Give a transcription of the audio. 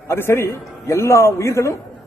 அது சரி, எல்லா உயிர்களும்.